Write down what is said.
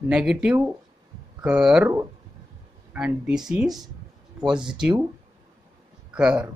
Negative curve and this is positive curve.